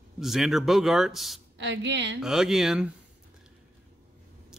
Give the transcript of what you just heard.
Xander Bogaerts. Again. Again.